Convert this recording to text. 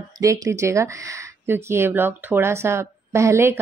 देख लीजिएगा, क्योंकि ये व्लॉग थोड़ा सा पहले का।